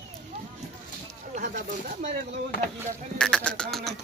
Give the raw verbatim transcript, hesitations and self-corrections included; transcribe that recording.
अल्लाह दा बंदा मेरे को।